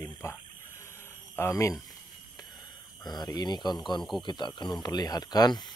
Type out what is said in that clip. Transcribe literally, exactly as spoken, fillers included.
Limpah. Amin. Nah, hari ini kawan-kawanku kita akan memperlihatkan.